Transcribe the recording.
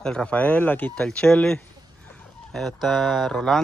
El Rafael, aquí está el Chele, allá está Rolando.